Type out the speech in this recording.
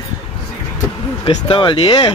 Gusto wali.